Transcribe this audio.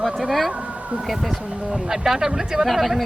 বছরে খুব খেতে সুন্দর। আর ডাঁটাগুলো চেবাতে। ডাঁটাগুলো।